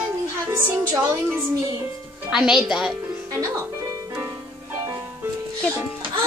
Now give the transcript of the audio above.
You have the same drawing as me. I made that. I know. Okay then.